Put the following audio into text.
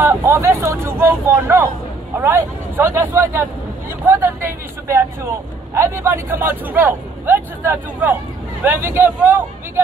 Official to vote for no. All right? So that's why the important thing we should be to everybody come out to vote, register to vote. When we get vote, we get.